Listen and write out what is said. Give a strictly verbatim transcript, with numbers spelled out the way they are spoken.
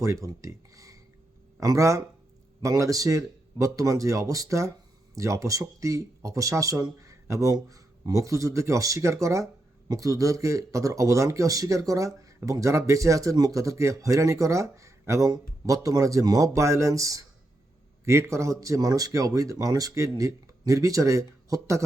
পরিপন্থী। আমরা বাংলাদেশের বর্তমান যে অবস্থা, যে অপশক্তি, অপশাসন এবং মুক্তিযুদ্ধকে অস্বীকার করা, মুক্তিযোদ্ধাদেরকে তাদের অবদানকে অস্বীকার করা এবং যারা বেঁচে আছেন মুক্ত তাদেরকে হয়রানি করা এবং বর্তমানে যে mob violence create করা হচ্ছে, মানুষকে অবৈধ, মানুষকে নির্বিচারে হত্যা।